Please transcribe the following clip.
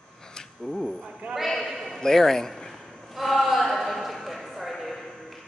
Ooh. Layering. Oh, that was too quick. Sorry, dude.